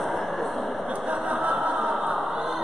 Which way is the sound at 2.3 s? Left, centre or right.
Centre.